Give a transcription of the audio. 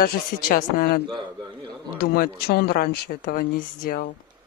Даже сейчас, наверное, думает, что он раньше этого не сделал.